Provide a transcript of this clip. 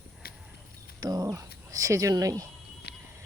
তো সেজন্যই।